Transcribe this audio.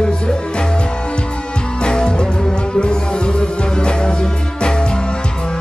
Terima kasih.